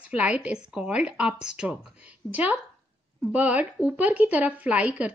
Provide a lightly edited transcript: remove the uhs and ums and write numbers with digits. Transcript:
Flight is called upstroke. जब bird ऊपर की तरफ फ्लाई करता